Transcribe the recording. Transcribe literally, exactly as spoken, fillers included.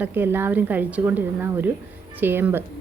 ഒക്കെ എല്ലാവരും കഴിച്ചുകൊണ്ടിരുന്ന ഒരു ചേമ്പ്.